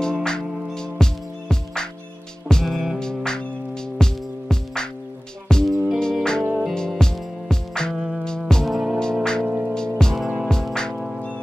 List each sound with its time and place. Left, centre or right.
0.0 s music: centre
9.0 s music: centre
9.5 s music: centre
9.8 s music: centre